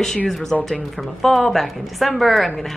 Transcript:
Issues resulting from a fall back in December. I'm gonna